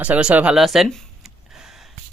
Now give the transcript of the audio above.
আশা করি সবাই ভালো আছেন।